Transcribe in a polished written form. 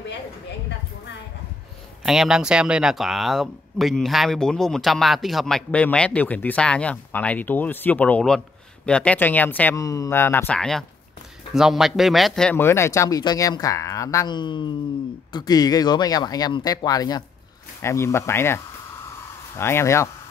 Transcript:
Anh em đang xem đây là quả bình 24V 100A tích hợp mạch BMS điều khiển từ xa nhá. Quả này thì Tú siêu pro luôn. Bây giờ test cho anh em xem nạp xả nhá. Dòng mạch BMS thế hệ mới này trang bị cho anh em khả năng cực kỳ ghê gớm anh em ạ. Anh em test qua đi nhá. Em nhìn bật máy này. Đó, anh em thấy không?